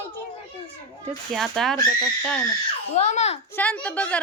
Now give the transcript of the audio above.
तेच की, आता अर्धा तास टाइम आहे. वामा, शांत बस.